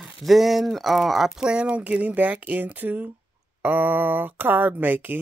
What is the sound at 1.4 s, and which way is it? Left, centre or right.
Speech, centre.